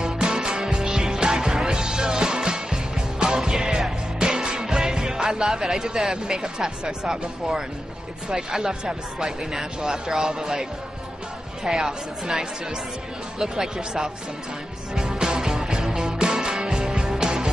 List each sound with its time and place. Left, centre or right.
0.0 s music: right
8.3 s speech: right
15.0 s music: right